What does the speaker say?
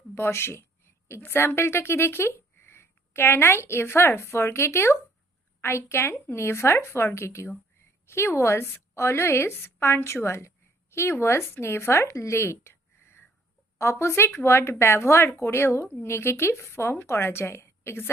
বসে। এক্সাম্পলটা কি দেখি। Can I ever forget you? I can never forget you. He was always punctual. He was never late. Opposite word ব্যবহার করেও negative form করা যায়।